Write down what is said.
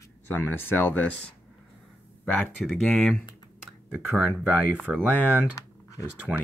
So I'm going to sell this back to the game. The current value for land is 20.